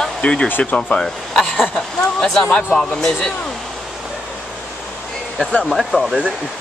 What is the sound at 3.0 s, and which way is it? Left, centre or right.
Speech, centre.